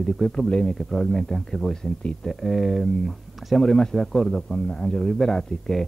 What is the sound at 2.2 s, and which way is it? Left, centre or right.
Speech, centre.